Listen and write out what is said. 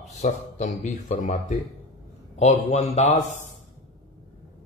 सख्त तंबीह फरमाते और वो अंदाज।